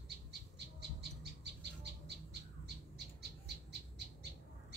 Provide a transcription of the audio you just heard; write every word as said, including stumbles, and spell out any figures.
(no speech)